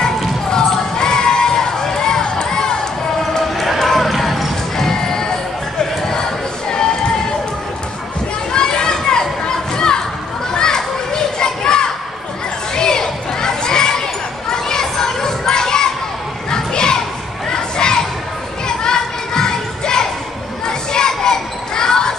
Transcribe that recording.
Na 3, na 4, to nie są już bajery. Na 5, na 6, śpiewamy na ich cześć. Na 7, na 8.